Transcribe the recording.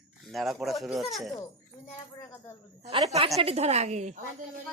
ন্যাড়া পড়া শুরু হচ্ছে। আরে পাট কাটি ধরা আগে।